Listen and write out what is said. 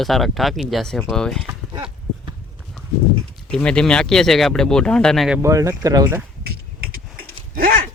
સારા થાકી જશે, પણ હવે ધીમે ધીમે હાકીએ છે કે આપણે બહુ ઢાંઢાને કઈ બળ નથી કરાવતા.